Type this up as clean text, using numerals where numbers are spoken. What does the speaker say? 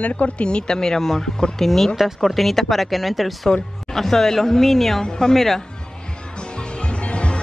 Poner cortinita, mira, amor. Cortinitas, cortinitas para que no entre el sol. Hasta de los Minions. Oh, mira.